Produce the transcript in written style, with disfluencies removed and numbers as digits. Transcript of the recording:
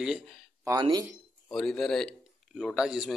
ये पानी और इधर है लोटा जिसमें।